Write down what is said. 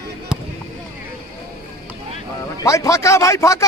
ভাই ফাঁকা, ভাই ফাঁকা।